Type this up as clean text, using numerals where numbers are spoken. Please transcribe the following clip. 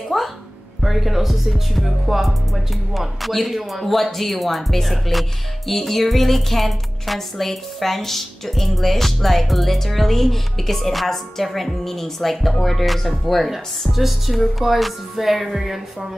Quoi? Or you can also say tu veux quoi? What do you want? What do you want? What do you want, basically. You really can't translate French to English, like literally, because it has different meanings, like the orders of words. Yeah. Just tu veux quoi is very, very informal.